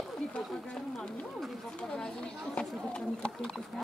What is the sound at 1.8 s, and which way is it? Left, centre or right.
Chatter, centre.